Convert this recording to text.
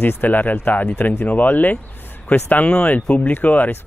Esiste la realtà di Trentino Volley. Quest'anno il pubblico ha risposto.